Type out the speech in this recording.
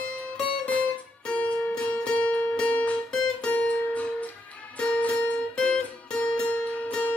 (no speech)